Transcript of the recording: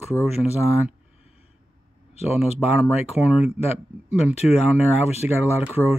Corrosion is on. So in those bottom right corner, them two down there obviously got a lot of corrosion.